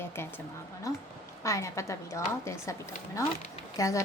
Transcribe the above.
ကံကြမ္မာပေါ့နော်။အဲ့ဒါနဲ့ပတ်သက်ပြီးတော့တင်ဆက်ပြီးတော့မယ်နော်။ ကံဇာ။